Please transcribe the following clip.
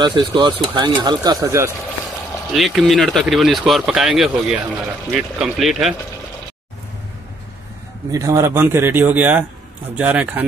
से इसको और सुखाएंगे हल्का सा, जस्ट 1 मिनट तकरीबन इसको और पकाएंगे, हो गया हमारा मीट कंप्लीट है। मीट हमारा बन के रेडी हो गया है। अब जा रहे हैं खाने।